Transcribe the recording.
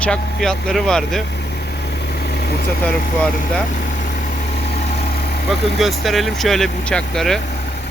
Bıçak fiyatları vardı Bursa Tarım Fuarı'nda. Bakın gösterelim şöyle bıçakları.